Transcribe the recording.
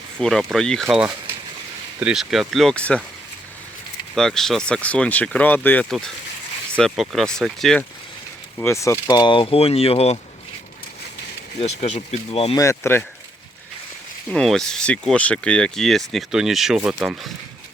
Фура проїхала, трішки отвлекся. Так що саксончик радує тут. Все по красоті. Висота огонь його. Я ж кажу, під 2 метри. Ну ось всі кошики як є, ніхто нічого там.